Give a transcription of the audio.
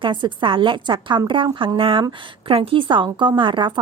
การศึกษาและจัดทำร่างผังน้ำครั้งที่ 2 ก็มารับ